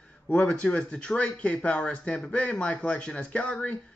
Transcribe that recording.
Whoever 2 has Detroit. K-Power has Tampa Bay. My Collection has Calgary.